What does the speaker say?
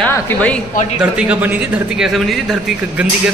कि भाई धरती कब बनी थी, धरती कैसे बनी थी, धरती गंदी कैसे।